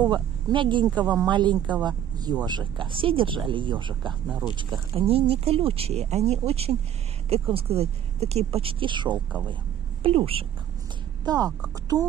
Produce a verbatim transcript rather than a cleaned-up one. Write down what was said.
Мягенького маленького ежика. Все держали ежика на ручках. Они не колючие, они очень, как вам сказать, такие почти шелковые. Плюшек. Так, кто